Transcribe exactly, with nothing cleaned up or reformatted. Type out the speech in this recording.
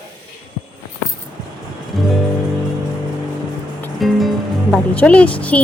বাড়ি চলে এসেছি।